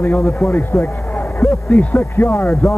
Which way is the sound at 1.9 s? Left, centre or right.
Left.